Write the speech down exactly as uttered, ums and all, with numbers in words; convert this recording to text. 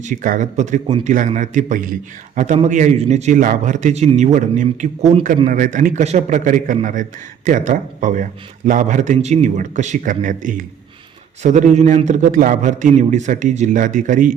कागदपत्रे कोणती लागणार ती पहिली. आता मग या योजनेची लाभार्थ्याची निवड नेमकी कोण करणार आहेत आणि कशा प्रकारे करणार आहेत ते आता पाहूया. लाभार्थ्यांची निवड कशी करण्यात येईल? सदर योजनेअंतर्गत लाभार्थी निवडीसाठी जिल्हाधिकारी.